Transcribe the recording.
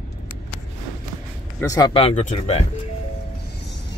Let's hop out and go to the back.